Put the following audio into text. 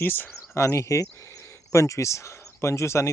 30 आणि हे 25, 25 आणि.